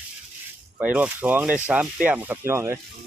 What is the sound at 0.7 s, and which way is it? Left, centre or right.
Speech, centre.